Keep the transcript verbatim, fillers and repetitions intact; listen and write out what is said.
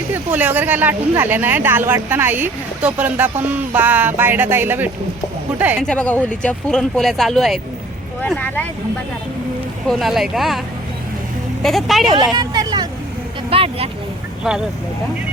ते पोल्या वगैरे काय लाटून झाल्या नाही, डाल वाटता नाही तोपर्यंत आपण बा बायडा ताईला भेटू. कुठं आहे त्यांच्या? बघा, होलीच्या पुरणपोळ्या चालू आहेत. फोन आलाय का? त्याच्यात काय ठेवलाय? भात घातलाय का?